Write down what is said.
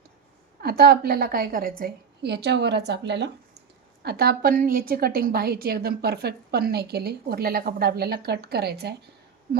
आता आपल्याला काय करायचं आहे, याच्यावरच आपल्याला आता आपण याची कटिंग बाहीची एकदम परफेक्ट पण नाही केली, उरलेला कपडा आपल्याला कट करायचा आहे.